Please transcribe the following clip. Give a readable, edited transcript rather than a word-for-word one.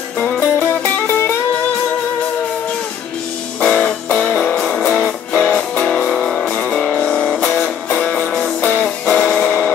(no speech)